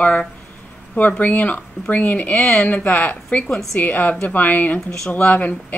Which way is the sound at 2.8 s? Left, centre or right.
Left.